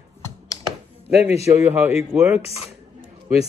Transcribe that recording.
Let me show you how it works. We